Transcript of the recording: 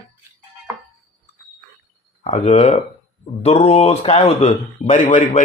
अगं, दररोज काय होतं, बारीक बारीक बारीक.